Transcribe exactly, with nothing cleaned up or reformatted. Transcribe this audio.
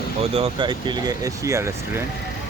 ও দেখো, এটি হলো এশিয়া রেস্টুরেন্ট।